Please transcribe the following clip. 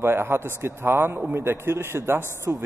Aber er hat es getan, um in der Kirche das zu